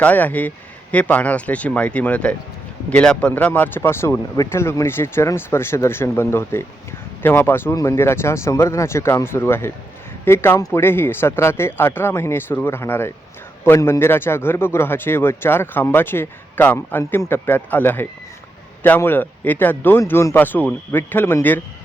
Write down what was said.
काय आहे हे पाहणार असल्याची माहिती मिळत आहे. गेल्या 15 मार्चपासून विठ्ठल रुक्मिणीचे चरण स्पर्श दर्शन बंद होते. तेव्हापासून मंदिराच्या संवर्धनाचे काम सुरू आहे. हे काम पुढेही 17 ते 18 महिने सुरू राहणार आहे. पण मंदिराच्या गर्भगृहाचे व चार खांबाचे काम अंतिम टप्प्यात आलं आहे. त्यामुळं येत्या 2 जूनपासून विठ्ठल मंदिर.